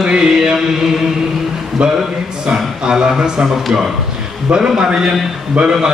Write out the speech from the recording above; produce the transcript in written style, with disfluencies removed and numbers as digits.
Maryam. Bar means son, Alaha, son of God. Bar Maryam, Bar.